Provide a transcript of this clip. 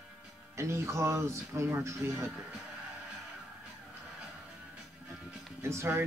And he calls Fillmore Treehugger. And sorry.